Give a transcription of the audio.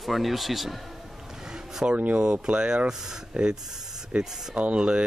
For a new season? Four new players. It's only.